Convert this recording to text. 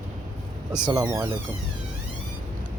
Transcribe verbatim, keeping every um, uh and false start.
আসসালামু আলাইকুম।